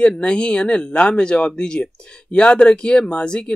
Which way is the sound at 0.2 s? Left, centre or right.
Centre.